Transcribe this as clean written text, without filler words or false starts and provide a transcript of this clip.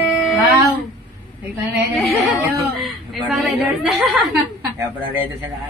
Wow! May pang-ready tayo. May pang-riders na. Kaya pala ready sa.